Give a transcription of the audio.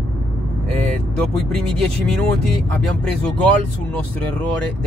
Dopo i primi 10 minuti abbiamo preso gol sul nostro errore.